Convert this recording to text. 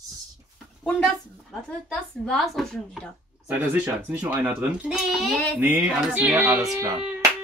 Und das, warte, das war's auch schon wieder. Seid ihr sicher? Ist nicht nur einer drin? Nee. Nee, alles leer, alles klar.